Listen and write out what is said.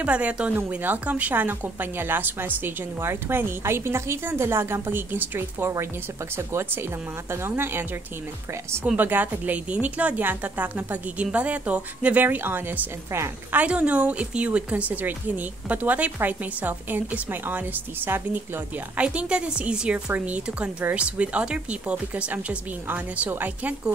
Barretto nung winelcome siya ng kumpanya last Wednesday, January 20, ay ipinakita ng dalaga ang pagiging straightforward niya sa pagsagot sa ilang mga tanong ng entertainment press. Kumbaga, taglay din ni Claudia ang tatak ng pagiging Barretto na very honest and frank. "I don't know if you would consider it unique, but what I pride myself in is my honesty," sabi ni Claudia. "I think that it's easier for me to converse with other people because I'm just being honest, so I can't go